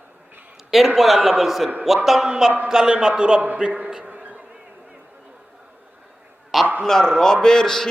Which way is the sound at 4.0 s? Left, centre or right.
Right.